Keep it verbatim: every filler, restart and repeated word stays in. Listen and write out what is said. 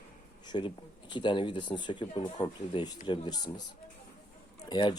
Şöyle iki tane vidasını söküp bunu komple değiştirebilirsiniz. Eğer